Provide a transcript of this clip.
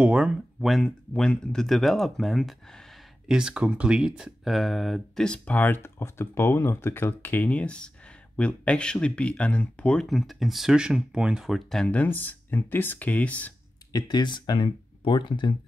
Form when the development is complete, this part of the bone of the calcaneus will actually be an important insertion point for tendons. In this case, it is an important